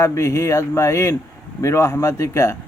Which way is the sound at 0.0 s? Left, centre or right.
Left.